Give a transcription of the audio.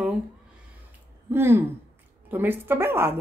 Tô meio descabelada.